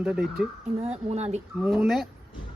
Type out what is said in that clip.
എന്താ ഡേറ്റ്? ഇന്ന് 3-ാം തീയതി. 3.